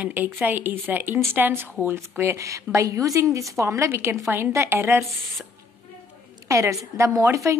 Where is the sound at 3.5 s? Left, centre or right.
Right.